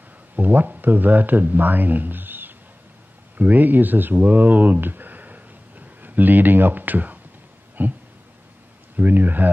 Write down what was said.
What perverted minds. Where is this world leading up to? When you have